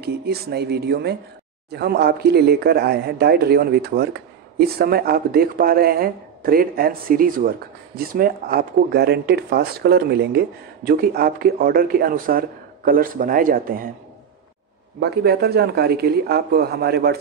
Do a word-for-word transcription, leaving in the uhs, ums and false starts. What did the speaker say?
की इस नई वीडियो में हम आपके लिए लेकर आए हैं died rayon with work. इस समय आप देख पा रहे हैं thread and series work, जिसमें आपको guaranteed fast colour मिलेंगे, जो कि आपके ऑर्डर के अनुसार कलर्स बनाए जाते हैं। बाकी बेहतर जानकारी के लिए आप हमारे व्हाट्सएप।